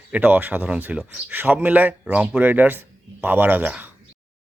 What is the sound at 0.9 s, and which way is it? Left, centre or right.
Speech, right.